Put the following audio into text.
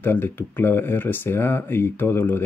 De tu clave RSA y todo lo